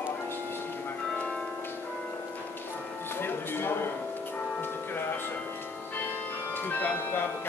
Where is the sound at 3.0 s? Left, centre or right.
Left.